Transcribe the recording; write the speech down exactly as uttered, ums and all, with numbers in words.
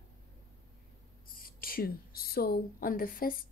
It's two. So on the first